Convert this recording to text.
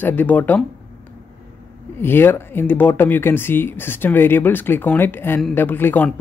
At the bottom. Here in the bottom you can see system variables. Click on it and double click on.